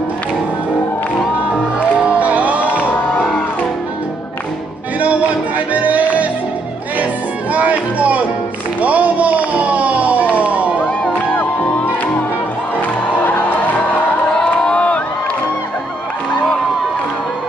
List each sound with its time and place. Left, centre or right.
2.1 s music: right
5.7 s music: right
7.5 s music: right
8.8 s a sound: right
13.2 s music: left
14.4 s crowd: left